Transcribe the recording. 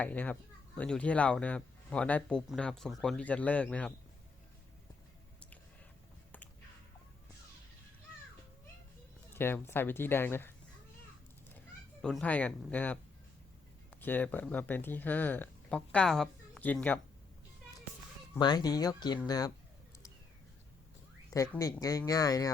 นะครับ มันอยู่ที่เรานะครับ พอได้ปุ๊บนะครับ สมควรที่จะเลิกนะครับ โอเคใส่ไปที่แดงนะ ลุ้นไพ่กันนะครับ โอเคเปิดมาเป็นที่5ป๊อก9ครับ กินครับ ไม้นี้ก็กินนะครับ เทคนิคง่ายๆนะครับ